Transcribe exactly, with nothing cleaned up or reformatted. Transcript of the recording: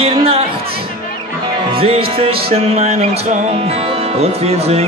Jede Nacht seh ich dich in meinem Traum und wir singen.